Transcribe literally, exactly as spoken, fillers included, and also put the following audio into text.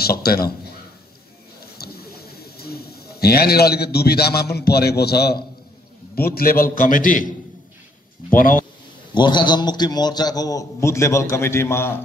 सक्दैन। यहाँनिर अलिकति दुविधामा पनि परेको छ। Booth level committee बनाउ गोर्खा जनमुक्ति मोर्चाको बुथ लेभल कमिटीमा।